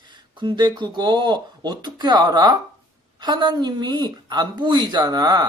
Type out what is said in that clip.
근데 그거 어떻게 알아? 하나님이 안 보이잖아.